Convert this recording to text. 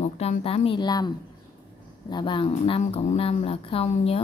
185 là bằng 5 cộng 5 là 0, nhớ.